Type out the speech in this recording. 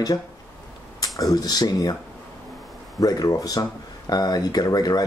Major, who's the senior regular officer. You get a regular.